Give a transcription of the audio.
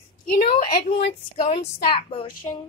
You know everyone's going stop motion.